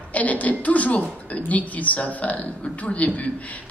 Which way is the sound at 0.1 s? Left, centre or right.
Left.